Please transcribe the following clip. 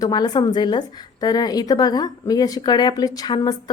तुम्हाला समजेलच. तर इथं बघा, मी अशी कढई आपली छान मस्त.